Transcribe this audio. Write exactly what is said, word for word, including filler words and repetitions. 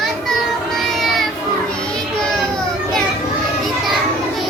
কত মায়া ফুরি গো, কেমনে দিতাম।